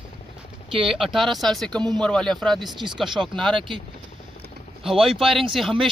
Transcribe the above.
कि 18 साल से कम उम्र वाले अफराद इस चीज़ का शौक़ ना रखें। हवाई फायरिंग से हमेशा।